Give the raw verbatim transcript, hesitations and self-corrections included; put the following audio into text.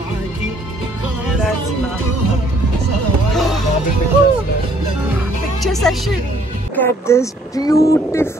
That's love. Picture session. Look at this beautiful.